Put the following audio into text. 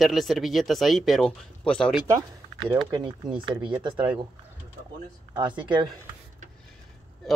Meterle servilletas ahí, pero pues ahorita creo que ni servilletas traigo. Los tapones. Así que.